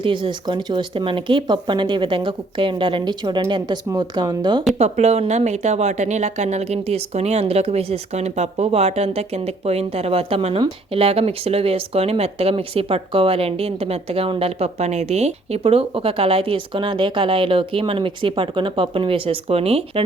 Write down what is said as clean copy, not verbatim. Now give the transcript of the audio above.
తీసేసుకొని చూస్తే మనకి పప్పు అనేది ఈ విధంగా కుక్ అయి ఉండాలండి. చూడండి ఎంత స్మూత్ గా ఉందో. ఈ పప్పులో ఉన్న మిగతా వాటర్ని ఇలా కన్నెల గిన్నె తీసుకొని అందులోకి వేసేసుకొని పప్పు వాటర్ అంతా కిందకి పోయిన తర్వాత మనం ఇలాగ మిక్సీలో వేసుకొని మెత్తగా మిక్సీ పట్టుకోవాలండి. ఇంత మెత్తగా ఉండాలి పప్పు అనేది. ఇప్పుడు ఒక కళాయి తీసుకొని అదే కళాయిలోకి మనం మిక్సీ పట్టుకున్న పప్పును వేసేసుకొని 2